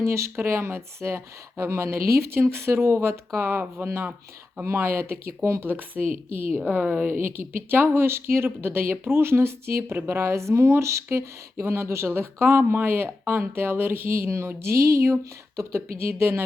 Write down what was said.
Ніж креми. Це в мене ліфтінг сироватка, вона має такі комплекси, які підтягує шкіру, додає пружності, прибирає зморшки, і вона дуже легка, має антиалергійну дію, тобто підійде.